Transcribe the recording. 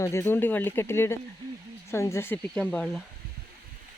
മതി. അതുകൊണ്ട് ഈ വള്ളിക്കെട്ടിലൂടെ സഞ്ചരിപ്പിക്കാൻ പാടില്ല.